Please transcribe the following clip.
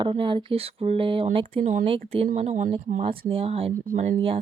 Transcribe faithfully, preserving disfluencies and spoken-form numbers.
কারণে আর কি স্কুলে অনেক দিন অনেক দিন মানে অনেক মাস নেওয়া হয়, মানে নিয়ে।